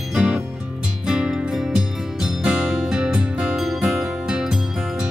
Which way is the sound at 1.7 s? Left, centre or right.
Centre.